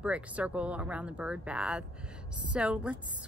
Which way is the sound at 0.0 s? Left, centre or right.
Centre.